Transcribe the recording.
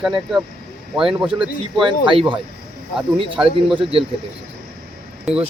এখানে একটা পয়েন্ট বসালে 3.5 হয়, আর উনি 3.5 বছর জেল খেটে এসেছেন।